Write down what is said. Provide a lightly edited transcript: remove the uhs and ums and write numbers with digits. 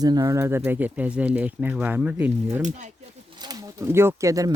Sizin oralarda belki bezelye ekmek var mı bilmiyorum. Yok gelir.